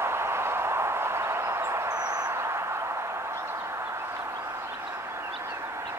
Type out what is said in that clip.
(no speech)